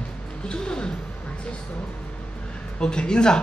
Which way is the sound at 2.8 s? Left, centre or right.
Centre.